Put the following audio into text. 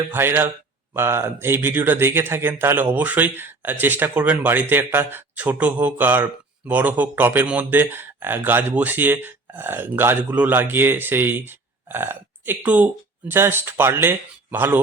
ভাইরা বা এই ভিডিওটা দেখে থাকেন, তাহলে অবশ্যই চেষ্টা করবেন বাড়িতে একটা ছোট হোক আর বড় হোক টবের মধ্যে গাছ বসিয়ে, গাছগুলো লাগিয়ে সেই একটু জাস্ট পারলে ভালো।